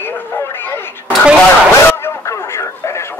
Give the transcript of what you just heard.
By William Kosier and his